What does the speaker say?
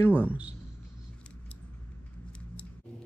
Continuamos.